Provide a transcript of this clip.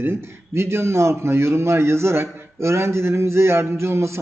Videonun altına yorumlar yazarak öğrencilerimize yardımcı olması.